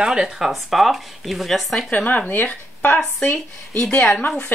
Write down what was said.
Dans le transport. Il vous reste simplement à venir passer. Idéalement, vous faites